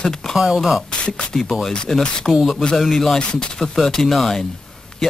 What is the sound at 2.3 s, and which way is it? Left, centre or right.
Speech, centre.